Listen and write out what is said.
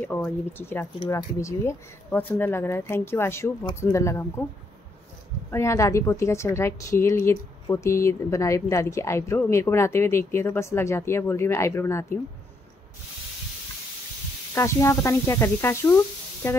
और ये विक्की की राखी, दो राखी भेजी हुई है, बहुत सुंदर लग रहा है। Thank you आशु, बहुत सुंदर लगा हमको। और यहाँ दादी पोती का चल रहा है खेल। ये पोती बना रही है अपनी दादी की आईब्रो, मेरे को बनाते हुए देखती है तो बस लग जाती है, बोल रही है मैं आईब्रो बनाती हूँ। काशू यहाँ पता नहीं क्या कर रही, काशू क्या कर।